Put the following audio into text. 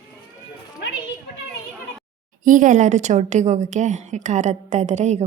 ಈಗ ಎಲ್ಲರೂ ಚೌಟ್ರಿಗೆ ಹೋಗೋಕ್ಕೆ ಕಾರ್ ಹತ್ತಾ ಇದ್ದಾರೆ. ಈಗ.